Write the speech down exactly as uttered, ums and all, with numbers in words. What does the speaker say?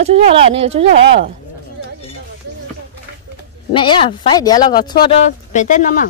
Chú sao là này chú sao mẹ à phải để là có错đó别在那嘛。